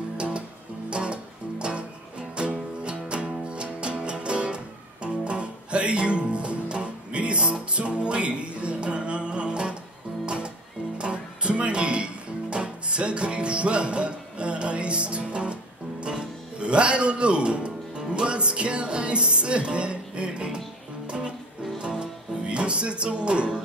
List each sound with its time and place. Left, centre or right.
0.8 s music: right
21.7 s music: right